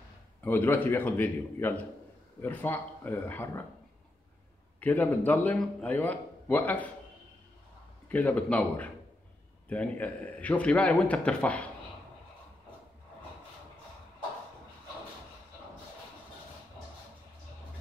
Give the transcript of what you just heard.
هو دلوقتي بياخد فيديو. يلا ارفع، حرك كده بتضلم، أيوه وقف كده بتنور تاني. شوف لي بقى وانت بترفعها.